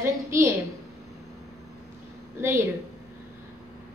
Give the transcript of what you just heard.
P.m. Later.